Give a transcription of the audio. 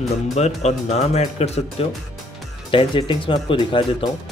Number और नाम add कर सकते हो। टाइल सेटिंग्स में आपको दिखा देता हूँ।